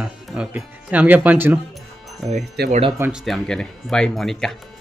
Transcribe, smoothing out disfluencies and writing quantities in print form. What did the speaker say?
Okay, ते आमगे पंच न्हू, हय, ते व्हडो पंच ते आमगेले बाय मोनिका.